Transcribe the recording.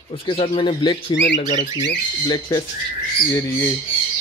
उसके साथ मैंने ब्लैक फीमेल लगा रखी है, ब्लैक फेस ये रही है।